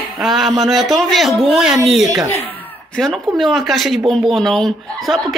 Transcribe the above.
Ah, mas não é tão vergonha, Nica. Você não comeu uma caixa de bombom, não. Só porque